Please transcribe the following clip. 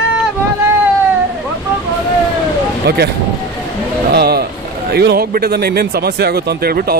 Okay, ಇವನು ಹೋಗ್ಬಿಟ್ಟಿದ್ದಾನೆ, ಇನ್ನೇನು ಸಮಸ್ಯೆ ಆಗುತ್ತೋ ಅಂತ ಹೇಳ್ಬಿಟ್ಟು.